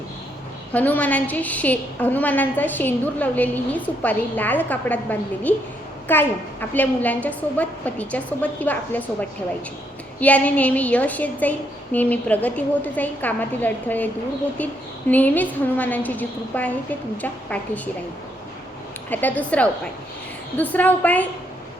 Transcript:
हनुमानांचा शेंदूर लावलेली ही सुपारी लाल कापडात बांधलेली कायम आपल्या मुलांच्या सोबत, पतीच्या सोबत किंवा आपल्यासोबत ठेवायची. याने नेहमी यश येत जाईल, नेहमी प्रगती होत जाईल, कामातील अडथळे दूर होतील, नेहमीच हनुमानांची जी कृपा आहे ते तुमच्या पाठीशी राहील. आता दुसरा उपाय. दुसरा उपाय.